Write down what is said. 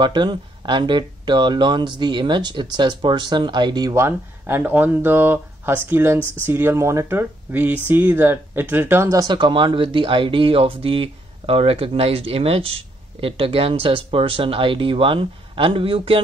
Button and it learns the image. It says person ID 1, and on the HuskyLens serial monitor we see that it returns us a command with the ID of the recognized image. It again says person ID 1, and